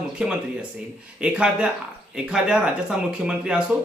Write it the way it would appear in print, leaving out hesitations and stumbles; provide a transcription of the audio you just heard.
मुख्यमंत्री असेल, एखाद्या एखाद्या राज्याचा मुख्यमंत्री असो.